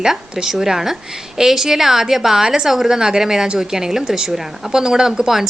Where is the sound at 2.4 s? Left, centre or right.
Centre.